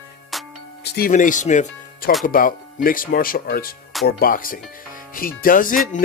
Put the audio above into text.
Stephen A. Smith talk about mixed martial arts or boxing. He doesn't.